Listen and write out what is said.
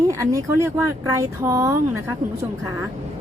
อันนี้เขาเรียกว่าไกรทองนะคะ คุณผู้ชมคะ